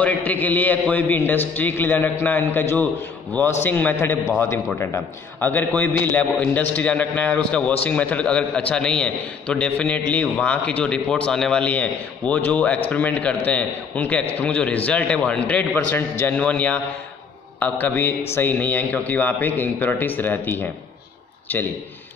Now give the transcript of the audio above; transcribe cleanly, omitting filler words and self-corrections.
Laboratory के लिए या कोई भी इंडस्ट्री के लिए ध्यान रखना, इनका जो वॉशिंग मेथड है बहुत इंपॉर्टेंट है। अगर कोई भी लैब इंडस्ट्री ध्यान रखना है और उसका वॉशिंग मेथड अगर अच्छा नहीं है तो डेफिनेटली वहाँ की जो रिपोर्ट्स आने वाली हैं, वो जो एक्सपेरिमेंट करते हैं उनके एक्सपेरिमेंट जो रिजल्ट है वो 100% जेन्युइन या अब कभी सही नहीं है, क्योंकि वहाँ पे एक इम्प्योरिटीज रहती हैं। चलिए।